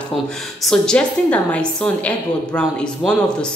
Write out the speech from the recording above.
Suggesting that my son Edward Brown is one of the